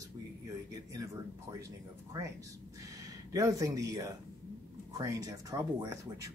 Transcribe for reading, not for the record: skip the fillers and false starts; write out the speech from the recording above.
You get inadvertent poisoning of cranes. The other thing the cranes have trouble with, which